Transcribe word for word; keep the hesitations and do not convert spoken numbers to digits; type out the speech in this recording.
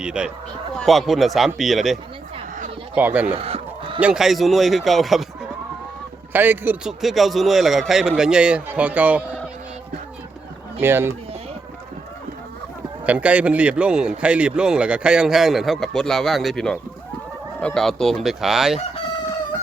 ได้ คอกพุ่นน่ะสามปีแล้วเด้ อันนั้นสามปีแล้ว คอกนั่นน่ะยังไข่สูหน่วยคือเก่าครับ ไข่คือคือเก่าสูหน่วยแล้วก็ไข่เพิ่นก็ใหญ่พอเก่า แม่น กันไก่เพิ่นรีบลงไข่รีบลงแล้วก็ไข่ห่างๆนั่นเฮากับปลดลาว่างได้พี่น้องเฮาก็เอาตัวเพิ่นไปขาย